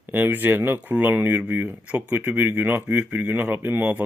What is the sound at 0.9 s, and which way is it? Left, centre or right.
Speech, right.